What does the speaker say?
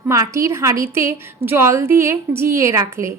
মাটির হাঁড়িতে জল দিয়ে জিইয়ে রাখলে।